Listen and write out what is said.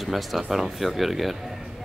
Messed up. I don't feel good again.